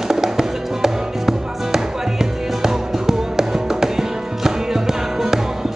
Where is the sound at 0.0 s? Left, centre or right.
Centre.